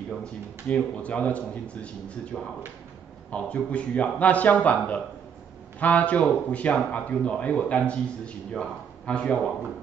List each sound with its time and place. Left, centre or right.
0.2 s speech: centre
3.3 s speech: centre